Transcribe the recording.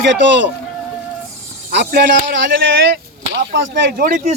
घेतो. आपल्या नावावर आलेले वापस नाही. जोडी 30.